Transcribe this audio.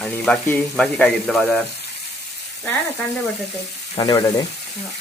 आणि बाकी बाकी काय घेतलं बाजार? काय ना, कांदे बटाटे. कांदे बटाटे.